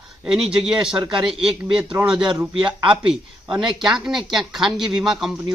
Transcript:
એની જગ્યાએ સરકારે 1, 2, 3 હજાર રૂપિયા આપી અને ક્યાંક ને ક્યાંક ખાનગી વીમા કંપનીઓ.